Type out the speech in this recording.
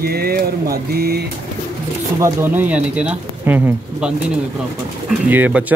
ये और मादी सुबह दोनों ही यानी कि ना बंद ही नहीं हुए प्रॉपर। ये बच्चा।